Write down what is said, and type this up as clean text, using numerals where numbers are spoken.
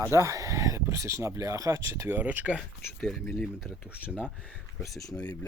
Просічна бляха, четверочка, 4 мм товщина просічної бляхи.